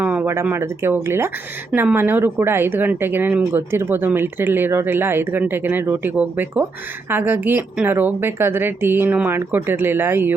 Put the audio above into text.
ವಡ ಮಾಡೋದಕ್ಕೆ ಹೋಗಲಿಲ್ಲ. ನಮ್ಮ ಮನೆಯವರು ಕೂಡ 5 ಗಂಟೆಗೆ, ನಿಮ್ಗೆ ಗೊತ್ತಿರ್ಬೋದು, ಮಿಲ್ಟ್ರಿಲಿರೋರೆಲ್ಲ 5 ಗಂಟೆಗೆ ಡ್ಯೂಟಿಗೆ ಹೋಗಬೇಕು. ಹಾಗಾಗಿ ಅವ್ರು ಹೋಗ್ಬೇಕಾದ್ರೆ ಟೀನು ಮಾಡಿಕೊಟ್ಟಿರಲಿಲ್ಲ.